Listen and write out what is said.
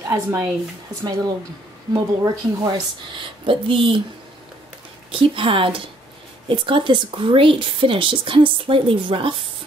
As my little mobile working horse. But the keypad, it's got this great finish. It's kind of slightly rough.